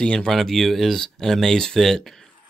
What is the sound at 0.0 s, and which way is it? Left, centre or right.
Speech, left.